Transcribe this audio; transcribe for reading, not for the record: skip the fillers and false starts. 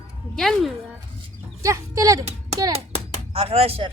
Gelmiyor ya. Gel gel hadi. Gel hadi. Arkadaşlar.